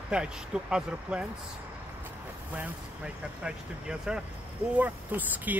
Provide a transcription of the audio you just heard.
Attach to other plants, plants make attach together, or to skin.